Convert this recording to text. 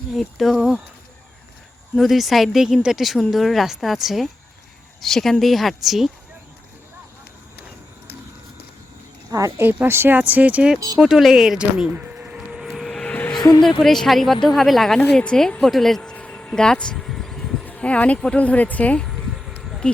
এই তো নদীর সাইড দিয়ে কিন্তু একটা সুন্দর রাস্তা আছে, সেখান দিয়ে হাঁটছি। আর এই পাশে আছে যে পটলের জমি, সুন্দর করে সারিবদ্ধভাবে লাগানো হয়েছে পটলের গাছ। হ্যাঁ, অনেক পটল ধরেছে। কি।